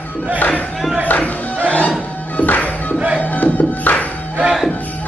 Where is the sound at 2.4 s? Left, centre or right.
Left.